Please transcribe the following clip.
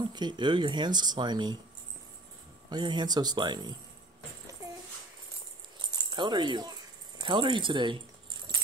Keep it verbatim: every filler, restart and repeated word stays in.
Okay, oh, your hand's slimy. Why are your hands so slimy? How old are you? How old are you today?